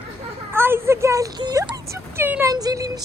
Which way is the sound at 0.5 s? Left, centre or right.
Centre.